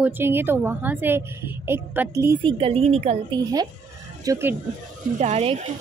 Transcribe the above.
पहुँचेंगे तो वहाँ से एक पतली सी गली निकलती है जो कि डायरेक्ट।